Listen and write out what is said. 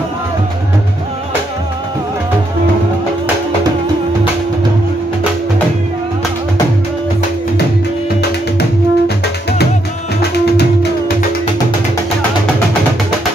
(no speech)